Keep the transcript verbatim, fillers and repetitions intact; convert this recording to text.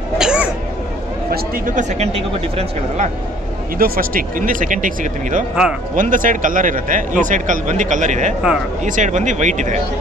First ಟೀಕ್ಗೂ second ಟೀಕ್ಗೂ difference ಕೇಳಿದ್ರಲ್ಲ, ಇದು first teak, ಹಿಂದೆ ಸೆಕೆಂಡ್ ಟೀಕ್ ಸಿಗುತ್ತೆ ನಿಮಗೆ ಇದು. ಹಾಂ. ಒಂದು ಸೈಡ್ ಕಲರ್ ಇರುತ್ತೆ, ಈ ಸೈಡ್ ಕಲ್ ಬಂದು ಕಲರ್ ಇದೆ, ಹಾಂ. ಈ ಸೈಡ್ ಬಂದು ವೈಟ್ ಇದೆ.